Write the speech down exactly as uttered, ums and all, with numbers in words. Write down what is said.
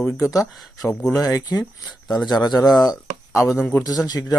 অভিজ্ঞতা সবগুলো একই। তাহলে যারা যারা আবেদন করতে চান, শীঘ্রই।